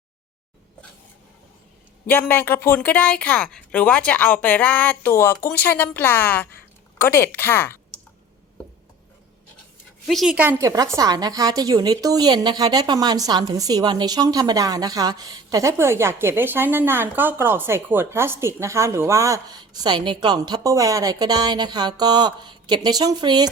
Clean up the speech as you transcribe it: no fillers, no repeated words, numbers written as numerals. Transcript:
ยำแมงกระพรุนก็ได้ค่ะ หรือว่าจะเอาไปราดตัวกุ้งแช่น้ำปลา ก็เด็ดค่ะ วิธีการเก็บรักษานะคะจะอยู่ในตู้เย็นนะคะ ได้ประมาณ 3-4 วันในช่องธรรมดานะคะ แต่ถ้าเผื่ออยากเก็บไว้ใช้นานๆ ก็กรอกใส่ขวดพลาสติกนะคะ หรือว่าใส่ในกล่องทัปเปอร์แวร์อะไรก็ได้นะคะ ก็เก็บในช่อง freeze